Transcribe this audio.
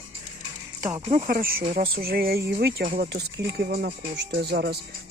Так, ну хорошо, раз уже я її витягла, то скільки вона коштує зараз?